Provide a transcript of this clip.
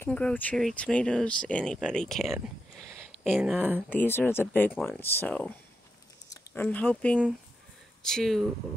Can grow cherry tomatoes, anybody can. And these are the big ones, so I'm hoping to